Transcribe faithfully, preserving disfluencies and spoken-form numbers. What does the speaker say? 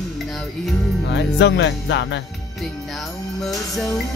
Đấy, dâng này, giảm này.